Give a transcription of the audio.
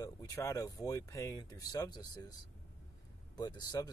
We try to avoid pain through substances, but the substances